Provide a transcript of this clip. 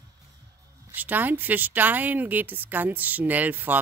Stein für Stein geht es ganz schnell vor.